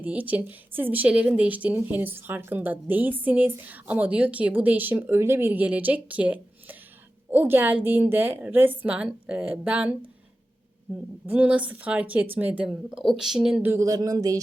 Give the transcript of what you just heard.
İçin siz bir şeylerin değiştiğinin henüz farkında değilsiniz. Ama diyor ki bu değişim öyle bir gelecek ki o geldiğinde resmen ben bunu nasıl fark etmedim? O kişinin duygularının değiştiğini.